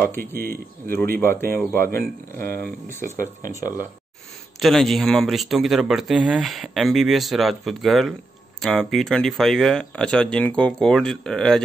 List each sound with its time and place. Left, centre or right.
0.4 s speech: right
1.2 s speech: centre
1.9 s speech: right
4.6 s speech: centre